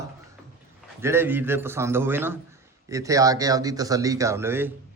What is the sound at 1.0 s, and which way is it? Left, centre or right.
A man's voice, centre.